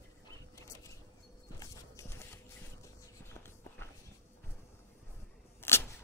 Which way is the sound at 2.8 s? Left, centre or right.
Centre.